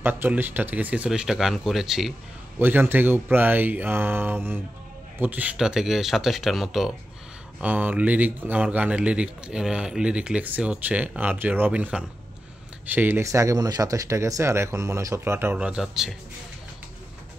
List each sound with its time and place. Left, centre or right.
0.0 s speech: right
1.0 s speech: centre
2.6 s speech: right
5.2 s speech: right
5.6 s speech: centre
7.6 s a man's voice: right
11.9 s speech: centre
12.8 s speech: right
13.2 s speech: right
15.5 s a man's voice: right
15.8 s speech: centre